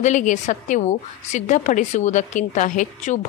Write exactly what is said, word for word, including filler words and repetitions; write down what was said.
ಮೊದಲಿಗೆ ಸತ್ಯವು ಸಿದ್ಧಪಡಿಸುವುದಕ್ಕಿಂತ ಹೆಚ್ಚು.